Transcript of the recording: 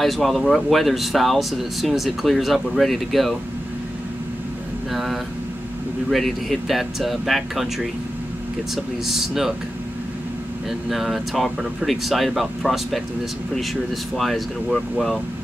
While the weather's foul, so that as soon as it clears up, we're ready to go. And we'll be ready to hit that backcountry, get some of these snook and tarpon. I'm pretty excited about the prospect of this. I'm pretty sure this fly is going to work well.